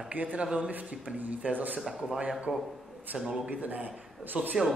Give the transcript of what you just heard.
Taky je teda velmi vtipný, to je zase taková jako cenologie, ne, sociologie.